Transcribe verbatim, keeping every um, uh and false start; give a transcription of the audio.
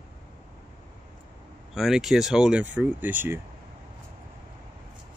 Honey Kiss holding fruit this year.